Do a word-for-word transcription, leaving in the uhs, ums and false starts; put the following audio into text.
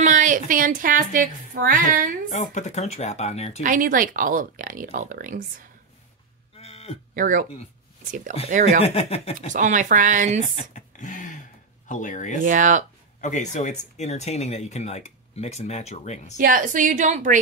My fantastic friends. Oh, put the Crunchwrap on there too. I need like all of, yeah, I need all the rings. Here we go. Let's see if they'll, there we go. There's all my friends. Hilarious. Yep. Okay, so it's entertaining that you can like mix and match your rings. Yeah, so you don't break.